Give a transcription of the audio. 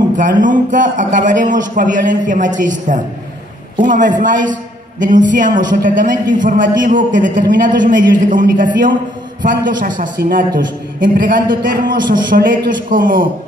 Nunca, nunca acabaremos coa violencia machista. Unha vez máis, denunciamos o tratamento informativo que determinados medios de comunicación fan dos asasinatos, empregando termos obsoletos como